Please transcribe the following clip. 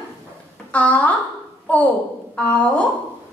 आ ओ आओ।